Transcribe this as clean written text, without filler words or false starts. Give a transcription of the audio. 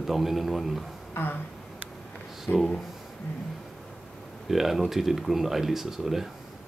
Dominant one. So yeah, I noticed it groomed the eyelids also there.